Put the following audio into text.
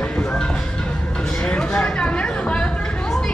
Down there, the.